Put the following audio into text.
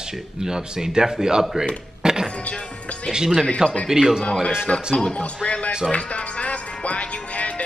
Shit. You know what I'm saying? Definitely an upgrade. And she's been in a couple videos and all that stuff too with them. So.